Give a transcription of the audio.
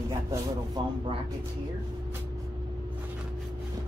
You got the little foam brackets here.